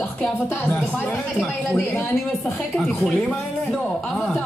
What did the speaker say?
כאבטר. אז את יכולה לשחק עם הילדים. אני משחקת איתכם. הכחולים האלה? לא, אבטר.